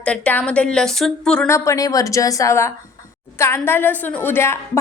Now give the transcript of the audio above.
तर त्यामध्ये लसूण पूर्णपणे वर्ज्य असावा. कांदा लसूण उद्या.